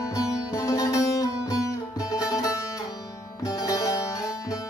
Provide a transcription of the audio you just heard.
(no speech)